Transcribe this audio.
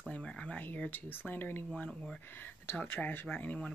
Disclaimer, I'm not here to slander anyone or to talk trash about anyone.